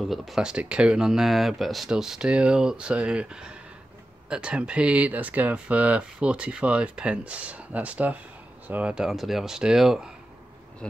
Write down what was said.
We've got the plastic coating on there, but it's still steel. So at 10p, that's going for 45 pence, that stuff. So I add that onto the other steel. So